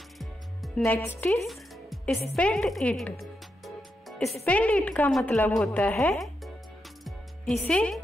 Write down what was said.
Next is spend it. Spend it का मतलब होता है इसे।